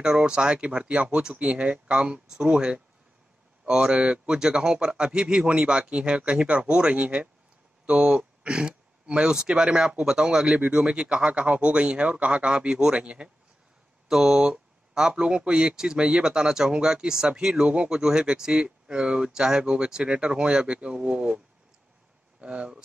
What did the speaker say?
और सहायक की भर्तियां हो चुकी हैं, काम शुरू है और कुछ जगहों पर अभी भी होनी बाकी हैं, कहीं पर हो रही हैं। तो मैं उसके बारे में आपको बताऊंगा अगले वीडियो में कि कहां कहां हो गई हैं और कहां कहां भी हो रही हैं। तो आप लोगों को एक चीज़ मैं ये बताना चाहूँगा कि सभी लोगों को जो है वैक्सीन, चाहे वो वैक्सीनेटर हो या वो।